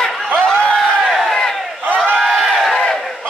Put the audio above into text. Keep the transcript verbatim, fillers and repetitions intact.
Hooray! Hooray!